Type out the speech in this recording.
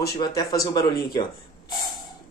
Chegou até a fazer o barulhinho aqui, ó.